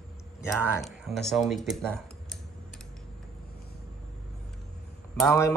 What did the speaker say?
Yan, hanggang sa umigpit na. Mga.